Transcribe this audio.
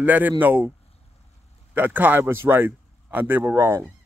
Let him know that Kai was right and they were wrong.